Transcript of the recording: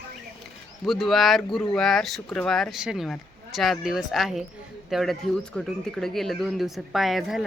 बुधवार, गुरुवार, शुक्रवार, शनिवार, 4 दिवस आहे. तेवढ्यात ही उचकटून तिकडं गेलं, 2 दिवसात पाया झाला.